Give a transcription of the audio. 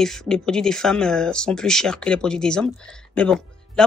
Les produits des femmes sont plus chers que les produits des hommes. Mais bon, là,